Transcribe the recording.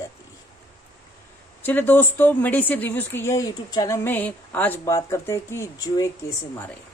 जाती है। चलिए दोस्तों, मेडिसिन रिव्यूज के यह यूट्यूब चैनल में आज बात करते हैं कि जुए कैसे मारे।